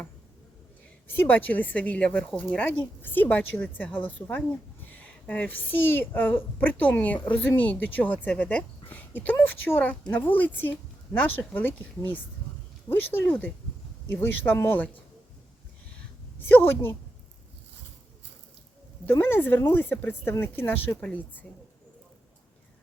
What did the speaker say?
Всі бачили свавілля в Верховній Раді, всі бачили це голосування, всі притомні розуміють, до чого це веде. І тому вчора на вулиці наших великих міст вийшли люди і вийшла молодь. Сьогодні до мене звернулися представники нашої поліції.